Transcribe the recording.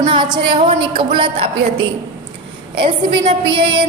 આચર્યા હોવાની કબૂલાત આપી હતી. એલસીબીના પીઆઈ.